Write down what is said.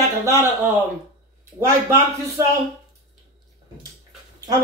Like a lot of white barbecue sauce. I don't